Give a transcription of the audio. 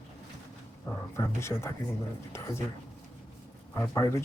ফ্যামিলির সাথে থাকি বলে যেটা হয় যে আর বাইরে।